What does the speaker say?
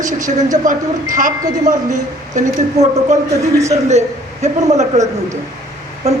शिक्षकांच्या पाठीवर थाप कधी मारली, त्यांनी ते प्रोटोकॉल कधी विसरले हे पण मला कळत नव्हतं. पण.